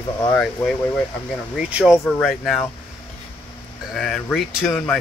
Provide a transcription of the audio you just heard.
All right, wait, wait, wait. I'm going to reach over right now and retune my